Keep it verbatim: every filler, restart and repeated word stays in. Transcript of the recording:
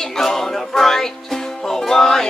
On a bright Hawaiian.